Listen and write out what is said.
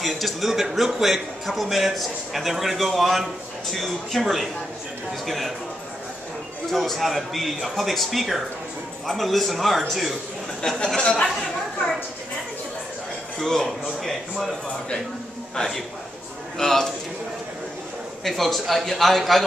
Just a little bit, real quick, a couple of minutes, and then we're going to go on to Kimberly. He's going to tell us how to be a public speaker. I'm going to listen hard, too. I'm going to work hard to demand that you listen. Cool. Okay, come on up, Bob. Okay. Hi. Hey, folks. I